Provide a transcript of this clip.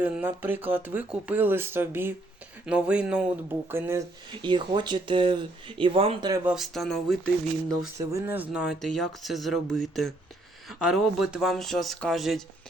Наприклад, ви купили собі новий ноутбук і вам треба встановити Windows, і ви не знаєте, як це зробити. А робот вам що скаже?